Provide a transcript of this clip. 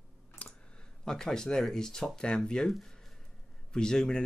Okay, so there it is, top down view. If we zoom in a